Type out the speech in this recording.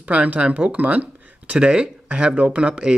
Primetime Pokemon. Today, I have to open up a